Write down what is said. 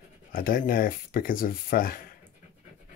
I don't know if because of